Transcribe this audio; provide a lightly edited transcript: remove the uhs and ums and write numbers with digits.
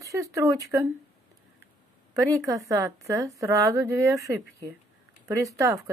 Следующая строчка. Прикасаться, сразу две ошибки. Приставка.